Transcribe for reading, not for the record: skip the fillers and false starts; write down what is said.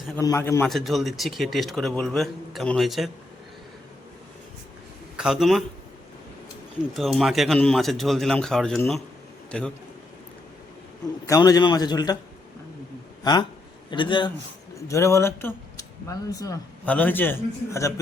এখন মাকে মাছের ঝোল দিচ্ছি, খেয়ে টেস্ট করে বলবে কেমন হয়েছে। খাও তো মা। তো মাকে এখন মাছের ঝোল দিলাম খাওয়ার জন্য, দেখো কেমন হয়েছে মা মাছের ঝোলটা? হ্যাঁ, এটাতে জোরে বলো একটু। ভালো হয়েছে। আচ্ছা।